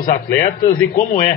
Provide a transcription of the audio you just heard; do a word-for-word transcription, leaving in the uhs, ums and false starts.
Atletas e como é.